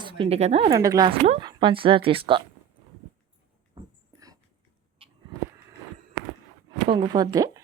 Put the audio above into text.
పిండి కదా, 2 గ్లాసులు పంచదార తీసుకో. పొంగిపోద్ది.